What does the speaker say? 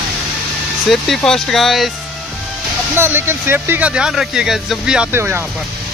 Safety first guys अपना, लेकिन safety का ध्यान रखिएगा जब भी आते हो यहाँ पर।